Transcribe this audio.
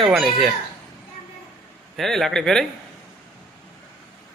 ફેરવવાની છે. ફેરાઈ લાકડી ફેરાઈ.